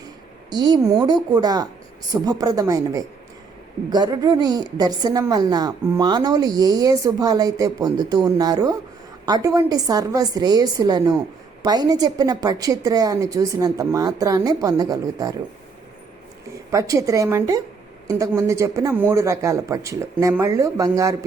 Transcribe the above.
ఈ మూడు కూడా శుభప్రదమైనవే. గరుడుని దర్శనం వలన మానవులు ఏ ఏ శుభాలైతే పొందుతూ ఉన్నారో అటువంటి సర్వ శ్రేయస్సులను పైన చెప్పిన పక్షిత్రయాన్ని చూసినంత మాత్రాన్నే పొందగలుగుతారు. పక్షిత్రయం అంటే ఇంతకుముందు చెప్పిన మూడు రకాల పక్షులు, నెమళ్ళు, బంగారు.